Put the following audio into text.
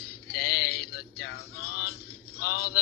They look down on all the.